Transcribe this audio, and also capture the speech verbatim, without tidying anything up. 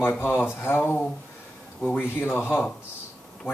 My path, how will we heal our hearts?